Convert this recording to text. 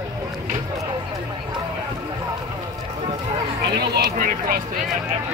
I'm gonna walk right across to them.